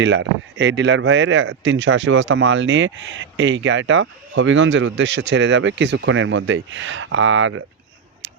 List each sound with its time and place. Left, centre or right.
0.0 s speech: right